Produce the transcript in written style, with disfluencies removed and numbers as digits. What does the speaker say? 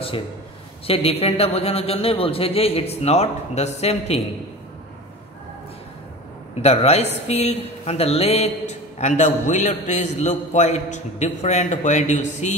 সে ডিফারেন্টটা বোঝানোর জন্যই বলছে যে it's not the same thing. The rice field and the lake and the willow trees look quite different when you see.